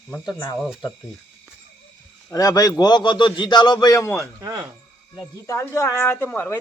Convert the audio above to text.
મને તો ના હોય ઉતરતું. અરે ભાઈ, ગો કો તો જીતાલો ભાઈ અમોન. હા. એટલે જીત આલજો, આયા તે મોરવાઈ.